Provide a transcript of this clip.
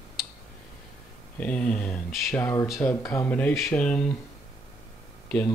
And shower tub combination. Again,